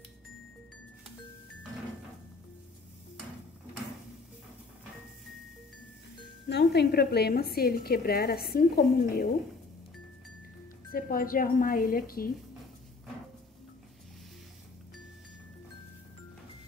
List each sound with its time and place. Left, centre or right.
6.5 s a woman's voice: left
10.9 s a woman's voice: left